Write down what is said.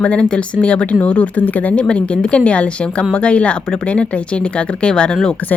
కమ్మదనం తెలుస్తుంది కాబట్టి నోరు ఊరుతుంది కదండి. మరి ఇంకెందుకండి ఆలస్యం, కమ్మగా ఇలా అప్పుడప్పుడైనా ట్రై చేయండి. కాకరకాయ వారంలో ఒకసారి.